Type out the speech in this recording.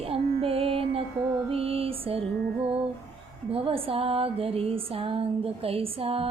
अंबे नको विसरू हो, भवसागरी सांग कैसा.